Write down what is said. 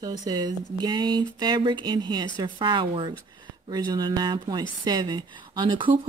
So it says Gain Fabric Enhancer Fireworks, original 9.7. On the coupon.